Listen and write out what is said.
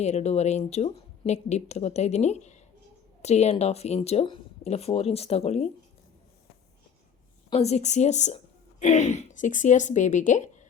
2.5 ಇಂಚು neck deep ತಗೋತಾ ಇದ್ದೀನಿ. 3.5 ಇಂಚು ಇಲ್ಲ 4 ಇಂಚ್ ತಗೊಳ್ಳಿ. ಒಂದು 6 ಇಯರ್ಸ್ ಬೇಬಿಗೆ.